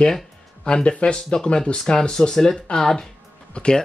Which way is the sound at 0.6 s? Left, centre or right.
Left.